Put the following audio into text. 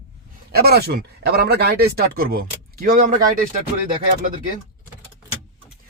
এবার আসুন, এবার আমরা গাড়িটা স্টার্ট করব। কিভাবে আমরা গাড়িটা স্টার্ট করি দেখাই আপনাদেরকে।